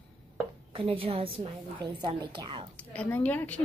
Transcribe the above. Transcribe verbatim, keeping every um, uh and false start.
Gonna draw a smiley face on the cow. And then you actually